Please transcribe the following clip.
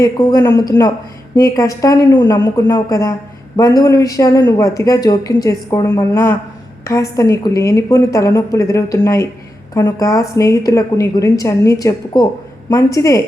ఎక్కువగా నమ్ముతున్నావు. నీ కష్టాన్ని నువ్వు నమ్ముకున్నావు కదా. బంధువుల విషయాల్లో నువ్వు అతిగా జోక్యం చేసుకోవడం వలన కాస్త నీకు లేనిపోని తలనొప్పులు ఎదురవుతున్నాయి. కనుక స్నేహితులకు నీ గురించి అన్నీ చెప్పుకో, మంచిదే.